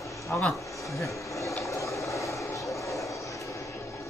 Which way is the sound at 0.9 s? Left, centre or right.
Left.